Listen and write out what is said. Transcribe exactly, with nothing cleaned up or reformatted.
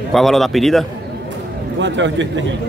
Qual o valor da pedida? Quanto é os dois bezerrinhos?